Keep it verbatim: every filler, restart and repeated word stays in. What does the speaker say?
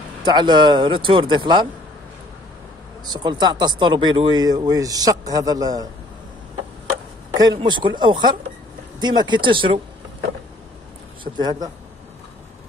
تاع ال retour des flammes، شغل تعطس طوموبيل ويشق هذا. كاين مشكل آخر، ديما كي تشرو، شدي هكذا.